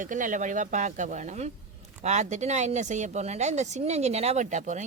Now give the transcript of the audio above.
நல்ல வடிவாக பார்க்க வேணும். பார்த்துட்டு நான் என்ன செய்ய போறேன்னா இந்த சின்ன சின்னதாக வெட்ட போகிறேன்.